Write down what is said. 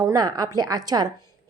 भावना, आपले आचार.